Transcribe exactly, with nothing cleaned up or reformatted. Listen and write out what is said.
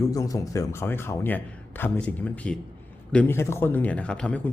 ยุยงส่งเสริมเขาให้เขาเนี่ยทำในสิ่งที่มันผิด หรือมีใครสักคนหนึ่งเนี่ยนะครับทำให้คุณ